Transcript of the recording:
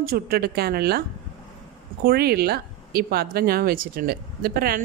ചുട്ടെടുക്കാനുള്ള കുഴിയുള്ള ഈ പാത്രം ഞാൻ വെച്ചിട്ടുണ്ട്. ഇതിപ്പോൾ